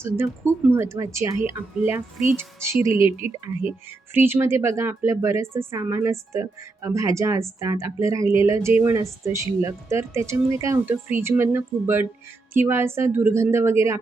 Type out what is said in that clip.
सुद्धा खूप महत्त्वाची आहे, आपल्या फ्रीजशी रिलेटेड आहे. फ्रीजमध्ये बघा आपलं बरंचसं सामान असतं, भाज्या असतात, आपलं राहिलेलं जेवण असतं शिल्लक. तर त्याच्यामुळे काय होतं, फ्रीजमधनं कुबट किंवा असं दुर्गंध वगैरे.